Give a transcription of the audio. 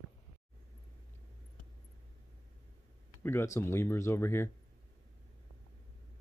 We got some lemurs over here.